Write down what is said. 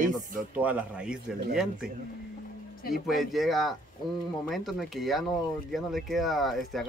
Toda la raíz del diente. Y pues llega un momento en el que ya no le queda.